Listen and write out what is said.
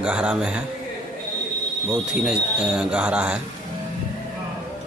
गहरा में है, बहुत ही गहरा है।